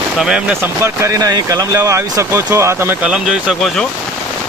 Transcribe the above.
તમે એમને સંપર્ક કરીને અહીં કલમ લેવા આવી શકો છો. આ તમે કલમ જોઈ શકો છો.